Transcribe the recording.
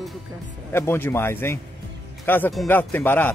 É bom demais, hein? Casa com gato tem barata?